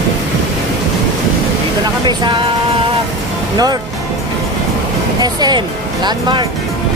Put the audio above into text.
Dito na kami sa North SM Landmark.